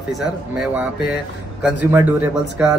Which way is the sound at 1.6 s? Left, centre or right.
Centre.